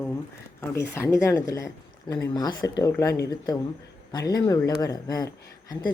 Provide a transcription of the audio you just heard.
அவருடைய சன்னிதானத்தில் நம்மை மாசற்றவர்களாக நிறுத்தவும் வல்லமை உள்ளவர் அவர். அந்த.